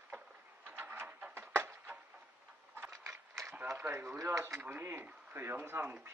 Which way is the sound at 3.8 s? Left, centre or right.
Right.